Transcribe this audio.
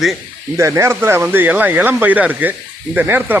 இந்த நேரத்தில் வந்து எல்லாம் இளம் பயிராக இருக்குது. இந்த நேரத்தில்.